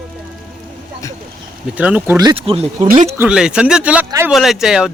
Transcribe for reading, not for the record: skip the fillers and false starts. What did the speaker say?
मित्रांनो, कुर्लीच कुर्ले, कुर्लीच कुर्ले. संदेश, तुला काय बोलायचं आहे?